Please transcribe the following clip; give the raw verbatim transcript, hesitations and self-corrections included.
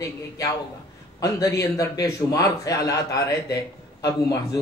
देंगे, क्या होगा। अंदर ही अंदर बेशुमार ख्यालात आ रहे थे। अबू महजूर।